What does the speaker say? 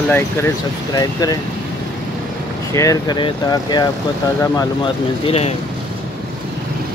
Like करें, subscribe करें, share करें ताकि आपको ताज़ा मालूमात मिलती रहे।